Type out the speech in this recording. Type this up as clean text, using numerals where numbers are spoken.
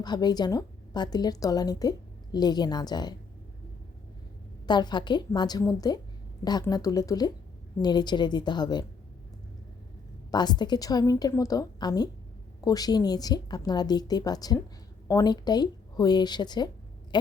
ভাবেই যেন পাতিলের তলানিতে লেগে না যায়। তার ফাঁকে মাঝে মধ্যে ঢাকনা তুলে তুলে নেড়ে চেড়ে দিতে হবে। 5 থেকে 6 মিনিটের মতো আমি কষিয়ে নিয়েছি। আপনারা দেখতেই পাচ্ছেন অনেকটাই হয়ে এসেছে।